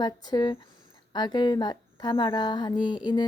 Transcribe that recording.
밭을 아겔다마라 하니 이는.